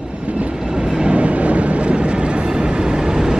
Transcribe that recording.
(no speech)